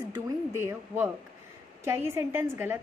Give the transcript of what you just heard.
Doing their work. क्या ये sentence गलत?